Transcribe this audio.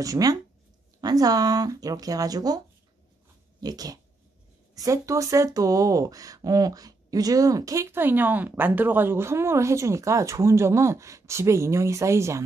주면 완성! 이렇게 해가지고 이렇게 세또 요즘 캐릭터 인형 만들어가지고 선물을 해주니까 좋은 점은 집에 인형이 쌓이지 않아.